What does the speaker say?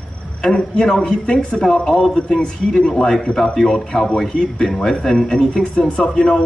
And, you know, he thinks about all of the things he didn't like about the old cowboy he'd been with, and he thinks to himself, you know,